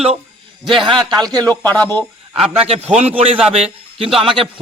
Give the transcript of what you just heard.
যে হ্যাঁ, কালকে লোক পাঠাবো, আপনাকে ফোন করে যাবে, কিন্তু আমাকে।